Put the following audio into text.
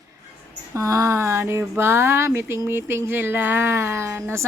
Ah, di ba? Meeting-meeting sila. Nasa